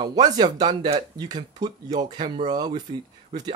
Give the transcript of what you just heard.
Now, once you have done that, you can put your camera with the